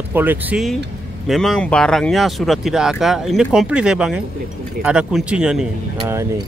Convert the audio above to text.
Koleksi memang barangnya sudah tidak akan, ini komplit ya Bang ya? Komplit, komplit. Ada kuncinya nih. Nah, ini.